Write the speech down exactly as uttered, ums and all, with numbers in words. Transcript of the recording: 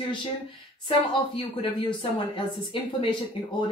Some of you could have used someone else's information in order.